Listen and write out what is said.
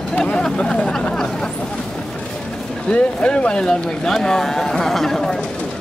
See, everybody loves McDonald's.